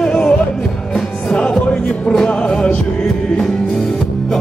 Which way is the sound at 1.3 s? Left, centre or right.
Centre.